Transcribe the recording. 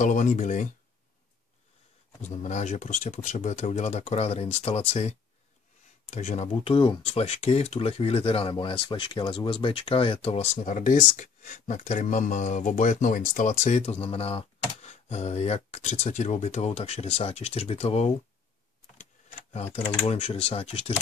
Instalovaný byly. To znamená, že prostě potřebujete udělat akorát reinstalaci. Takže nabootuju z flešky, v tuhle chvíli teda, nebo ne z flešky, ale z USBčka, je to vlastně hard disk, na kterým mám obojetnou instalaci, to znamená jak 32-bitovou, tak 64-bitovou. Já teda zvolím 64.